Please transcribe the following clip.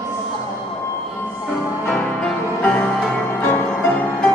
(no speech)